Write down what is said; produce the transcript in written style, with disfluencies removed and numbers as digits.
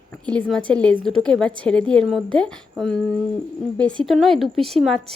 ইলিশ মাছের লেজ দুটোকে এবার ছেড়ে দিই এর মধ্যে। বেশি তো নয়, দু পিসই মাছ।